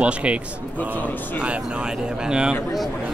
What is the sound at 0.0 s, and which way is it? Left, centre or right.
Speech, centre.